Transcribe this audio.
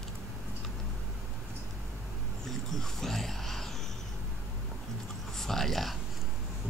Holy Ghost fire. Holy Ghost fire.